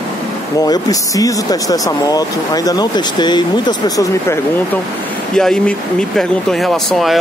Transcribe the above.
Bom, eu preciso testar essa moto, ainda não testei, muitas pessoas me perguntam, e aí me perguntam em relação a